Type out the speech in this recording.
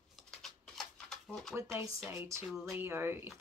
What would they say to Leo if